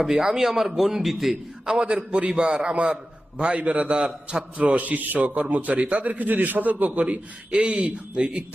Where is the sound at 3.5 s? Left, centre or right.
Right.